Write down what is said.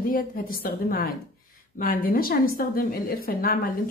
ديت هتستخدمها عادي، ما عندناش هنستخدم القرفه الناعمة اللي.